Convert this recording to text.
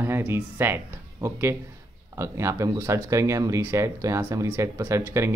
है reset. Okay, यहाँ पे हमको सर्च करेंगे हम रीसेट, तो यहाँ से हम रीसेट पर सर्च करेंगे।